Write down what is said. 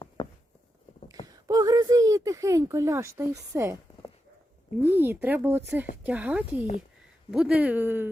Погризи її тихенько, ляж, та й все. Ні, треба оце тягати її. Буде.